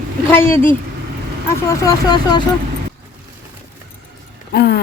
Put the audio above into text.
খাইয়ে দি। আসো আসো আসো আসো আসো।